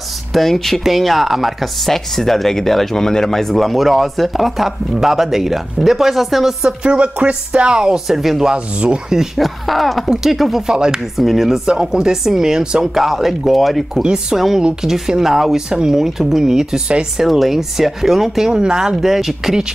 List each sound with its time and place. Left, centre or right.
0.3 s speech: centre
6.6 s speech: right
8.5 s speech: centre
14.0 s speech: centre
18.5 s speech: centre